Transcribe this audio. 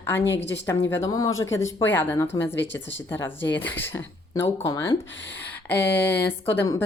A nie gdzieś tam nie wiadomo, może kiedyś pojadę, natomiast wiecie, co się teraz dzieje, także no comment. Z kodem.